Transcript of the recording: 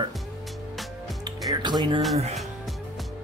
Air cleaner.